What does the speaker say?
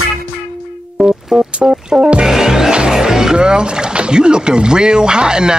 Girl, you looking real hot in that.